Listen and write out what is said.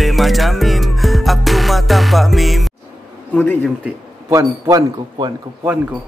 Macam meme, aku mah tampak meme. Mudik je mesti. Puan, puan ku, puan ku, puan ku.